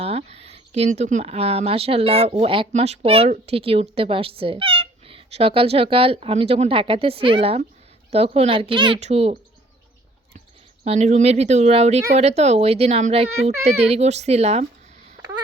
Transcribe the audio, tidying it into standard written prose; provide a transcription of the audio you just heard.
কিন্তু মাশাআল্লাহ ও এক মাস পর ঠিকই উঠতে পারছে। সকাল সকাল আমি যখন ঢাকাতে ছিলাম তখন আর কি মিঠু মানে রুমের ভিতর উড়াউড়ি করে, তো ওই দিন আমরা একটু উঠতে দেরি করছিলাম।